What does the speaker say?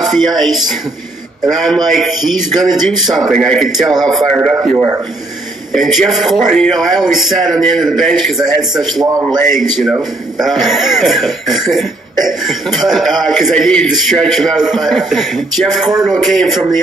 The ice, and I'm like, he's going to do something. I could tell how fired up you were. And Jeff Courtnall, you know, I always sat on the end of the bench because I had such long legs, you know. But because I needed to stretch them out. But Jeff Courtnall came from the